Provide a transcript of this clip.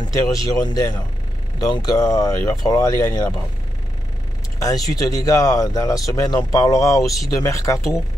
Terre girondine. Donc il va falloir aller gagner là-bas. Ensuite les gars, dans la semaine, on parlera aussi de mercato.